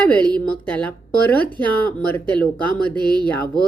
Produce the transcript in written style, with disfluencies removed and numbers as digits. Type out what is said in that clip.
त्यावेळी मग त्याला परत ह्या मर्त्यलोकामध्ये यावं.